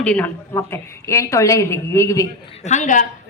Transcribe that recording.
ನಾನು ಮತ್ತೆ ಏನು ತೊಳ್ಳೆ ಇದೆ ಈಗ ಭೀ ಹಂಗ.